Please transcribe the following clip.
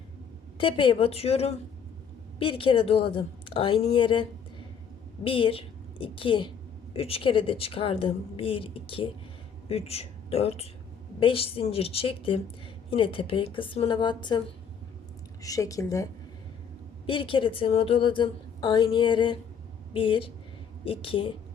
Tepeye batıyorum. Bir kere doladım. Aynı yere. 1, 2, 3 kere de çıkardım. 1, 2, 3, 4, 5 zincir çektim. Yine tepe kısmına battım. Şu şekilde. Bir kere tığıma doladım. Aynı yere. 1, 2,